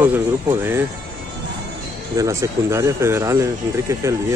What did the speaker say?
Del grupo D de la secundaria federal Enrique G.